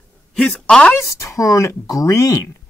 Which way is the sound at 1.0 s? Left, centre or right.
Left.